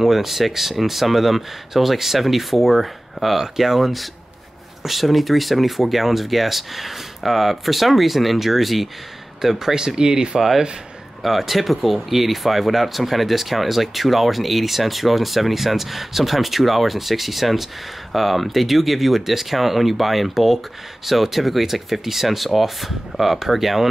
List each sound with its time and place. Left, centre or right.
0.0 s speech: centre; by 10.4 s right
11.2 s speech: centre